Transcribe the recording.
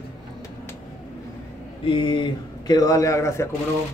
Y quiero darle las gracias, como no,